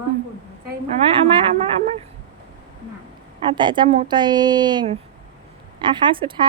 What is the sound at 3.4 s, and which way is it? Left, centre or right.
A woman's voice, centre.